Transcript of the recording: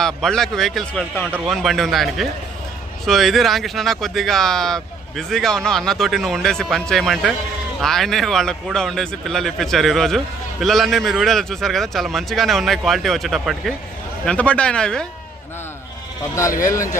బళ్ళకు vehicles వెళ్తూ ఉంటారు, own బండి ఉంది ఆయనకి. సో ఇది రామకృష్ణ అన్న, కొద్దిగా బిజీగా ఉన్నాం, అన్నతోటి నువ్వు ఉండేసి పని చేయమంటే ఆయనే వాళ్ళకు కూడా ఉండేసి పిల్లలు ఇప్పించారు ఈరోజు. పిల్లలన్నీ మీరు వీడియోలో చూసారు కదా, చాలా మంచిగానే ఉన్నాయి క్వాలిటీ వచ్చేటప్పటికి. ఎంత పడ్డాయి ఆయన ఇవి? 14,000 నుంచి.